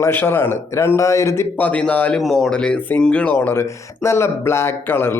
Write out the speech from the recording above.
പ്ലഷറാണ്. 2014 model, single owner, നല്ല black കളറിൽ.